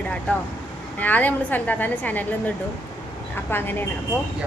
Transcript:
ഇടാം കേട്ടോ. ആദ്യം നമ്മൾ സൽതാത്താന്റെ ചാനലിൽ ഒന്ന് ഇടും. അപ്പോൾ അങ്ങനെയാണ്. അപ്പോൾ.